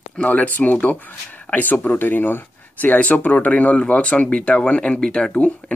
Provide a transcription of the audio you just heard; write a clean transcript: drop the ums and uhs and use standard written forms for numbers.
Now let's move to isoproterenol. See, isoproterenol works on beta 1 and beta 2 and